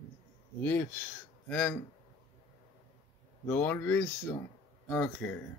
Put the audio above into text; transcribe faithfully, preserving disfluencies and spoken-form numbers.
Rips and דורון ויצטום. אוקיי.